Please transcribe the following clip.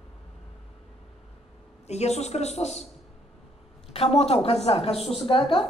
ኢየሱስ ክርስቶስ ከሞተው ከዛ ከእሱ ስጋ ጋር።